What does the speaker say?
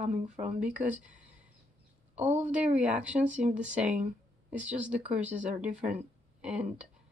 Coming from, because all of their reactions seem the same. It's just the curses are different, and